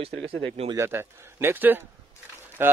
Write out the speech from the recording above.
इस तरीके से देखने को मिल जाता है। नेक्स्ट।